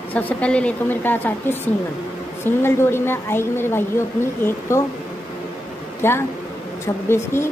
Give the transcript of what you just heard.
सबसे पहले ले तो मेरे पास आती है सिंगल। सिंगल जोड़ी में आएगी मेरे भाइयों अपनी एक तो क्या 26 की।